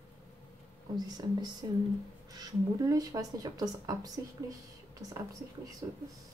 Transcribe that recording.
Oh, sie ist ein bisschen schmuddelig. Ich weiß nicht, ob das absichtlich so ist.